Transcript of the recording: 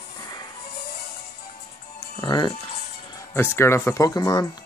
Alright. I scared off the Pokemon.